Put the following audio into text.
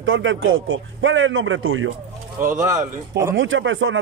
Del coco. ¿Cuál es el nombre tuyo? Odali. Por muchas personas.